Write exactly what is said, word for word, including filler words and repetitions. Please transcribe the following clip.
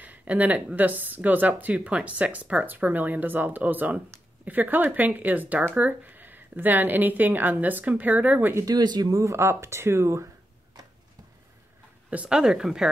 And then it, this goes up to zero point six parts per million dissolved ozone. If your color pink is darker than anything on this comparator, what you do is you move up to this other comparator.